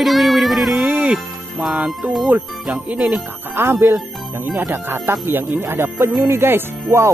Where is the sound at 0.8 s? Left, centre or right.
Right.